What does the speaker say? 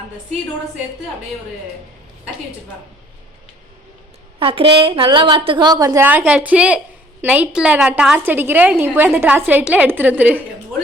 அந்த சீடோட சேர்த்து அப்படியே ஒரு தட்டி வச்சிருப்பாங்க. அக்கரே நல்லா பார்த்துக்கோ. கொஞ்ச நாள் கழிச்சு நைட்டில் நான் டார்ச் அடிக்கிறேன், நீ போய் அந்த டார்ச் லைட்டில் எடுத்துட்டு வந்துரு.